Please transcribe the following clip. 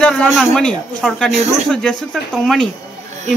Rwna nangmani, sorkarni rules o jeswk tongmani.